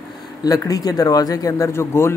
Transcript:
लकड़ी के दरवाजे के अंदर जो गोल।